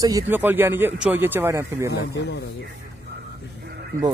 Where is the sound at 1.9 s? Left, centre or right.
Left.